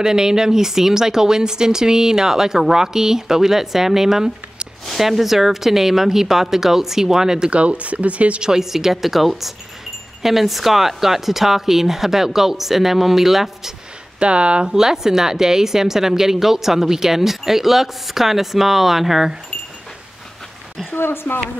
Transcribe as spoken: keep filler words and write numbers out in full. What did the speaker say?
Named him. He seems like a Winston to me, not like a Rocky, but we let Sam name him. Sam deserved to name him. He bought the goats. He wanted the goats. It was his choice to get the goats. Him and Scott got to talking about goats, and then when we left the lesson that day, Sam said, I'm getting goats on the weekend. It looks kind of small on her. It's a little small on her.